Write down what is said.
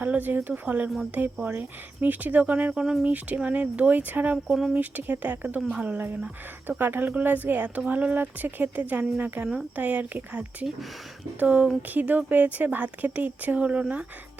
যেহেতু ফলের মধ্যেই পড়ে। মিষ্টি দোকানের কোনো মিষ্টি মানে দই ছাড়া কোনো মিষ্টি খেতে একদম ভালো লাগে না। তো কাঁঠালগুলো আজকে এত ভালো লাগছে খেতে, জানি না কেন, তাই আর কি খাচ্ছি। তো খিদেও পেয়েছে, ভাত খেতে ইচ্ছে হলো না।